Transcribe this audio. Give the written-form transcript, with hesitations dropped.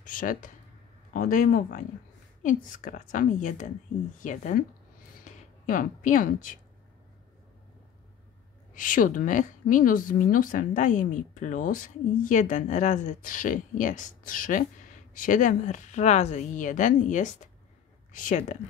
Przed odejmowaniem. Więc skracam 1, 1 i mam 5 siódmych, minus z minusem daje mi plus, 1 razy 3 jest 3, 7 razy 1 jest 7.